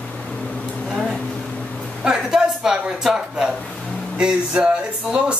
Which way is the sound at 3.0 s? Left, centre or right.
Centre.